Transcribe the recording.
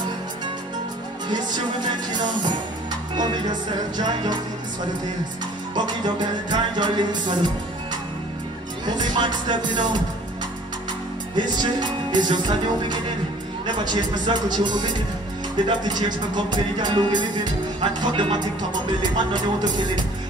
History we making up. Worry yourself, dry your face for the tears. Buckle your belt, tie your lace for the every man stepping out. History is just a new beginning. Never change my circle, change my winning. They have to change my company and Louis living. And cut the matic from my belly, man, no new to killing.